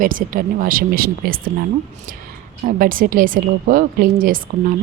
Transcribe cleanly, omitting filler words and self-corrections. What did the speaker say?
Bedsheet అన్నీ washing మిషన్కి వేస్తున్నాను. బెడ్షీట్లు వేసేలోపు క్లీన్ చేసుకున్నాను.